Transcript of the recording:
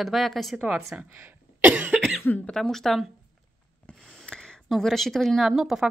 Двоякая ситуация. Потому что, ну, вы рассчитывали на одно, по факту.